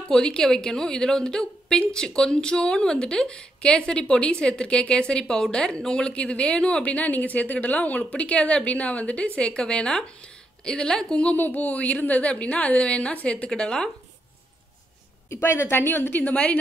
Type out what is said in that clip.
கொதிக்க வைக்கணும். இதில் வந்துட்டு பிஞ்ச் கொஞ்சோன்னு வந்துட்டு கேசரி பொடி சேர்த்துருக்கேன், கேசரி பவுடர். உங்களுக்கு இது வேணும் அப்படின்னா நீங்கள் சேர்த்துக்கிடலாம், உங்களுக்கு பிடிக்காது அப்படின்னா வந்துட்டு சேர்க்க வேணாம். இதில் குங்குமப்பூ இருந்தது அப்படின்னா அது வேணால் சேர்த்துக்கிடலாம். இப்போ இந்த தண்ணி வந்துட்டு இந்த மாதிரி